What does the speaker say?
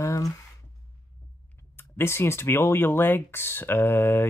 This seems to be all your legs.